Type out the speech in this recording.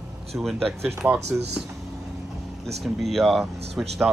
Two in-deck fish boxes. This can be switched out.